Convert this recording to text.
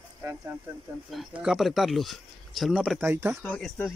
Tan, tan, tan, tan, tan, tan. Toca apretarlos. Echarle una apretadita. Esto.